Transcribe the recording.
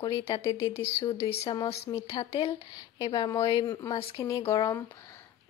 কৰি তাতে দি দিছোঁ 2 চামুচ মিঠাতেল। এইবাৰ মই মাছখিনি গৰম।